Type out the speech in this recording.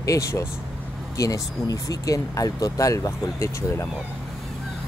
Ellos quienes unifiquen al total bajo el techo del amor.